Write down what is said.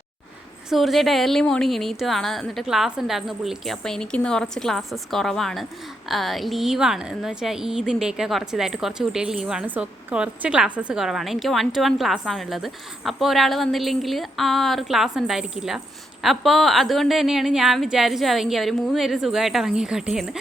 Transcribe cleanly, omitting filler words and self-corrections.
സൂർജയുടെ early morning എണീറ്റതാണ്. എന്നിട്ട് class ഉണ്ടായിരുന്നു പുള്ളിക്ക്. അപ്പോൾ എനിക്കിന്ന് കുറച്ച് ക്ലാസ്സസ് കുറവാണ്, ലീവാണ്. എന്ന് വെച്ചാൽ ഈദിന്റെയൊക്കെ കുറച്ച് ഇതായിട്ട് കുറച്ച് കുട്ടികൾ ലീവാണ്. സോ കുറച്ച് ക്ലാസ്സസ് കുറവാണ്. എനിക്ക് 1 to 1 ക്ലാസ്സാണുള്ളത്. അപ്പോൾ ഒരാൾ വന്നില്ലെങ്കിൽ ആ 6 ക്ലാസ് ഉണ്ടായിരിക്കില്ല. അപ്പോൾ അതുകൊണ്ട് തന്നെയാണ് ഞാൻ വിചാരിച്ചതെങ്കിൽ അവർ 3 പേര് സുഖമായിട്ട് ഇറങ്ങിക്കോട്ടെ എന്ന്.